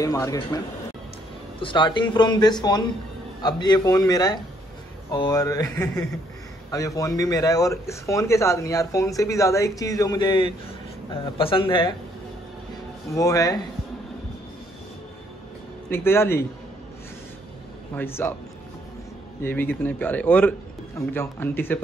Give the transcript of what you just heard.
Market में। तो starting from this phone, अब ये फ़ोन मेरा है और अब ये फ़ोन भी मेरा है। और इस फ़ोन के साथ नहीं यार, फ़ोन से भी ज़्यादा एक चीज़ जो मुझे पसंद है वो है एक तो यार यही भाई साहब, ये भी कितने प्यारे। और अब जाओ आंटी से।